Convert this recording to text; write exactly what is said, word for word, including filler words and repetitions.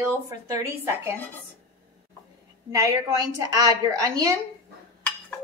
For thirty seconds. Now you're going to add your onion.